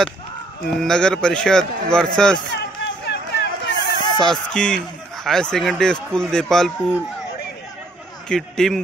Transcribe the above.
नगर परिषद वर्सेस शासकीय higher secondary school Depalpur की टीम।